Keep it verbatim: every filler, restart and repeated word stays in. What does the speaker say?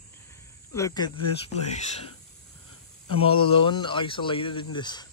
Look at this place. I'm all alone, isolated in this.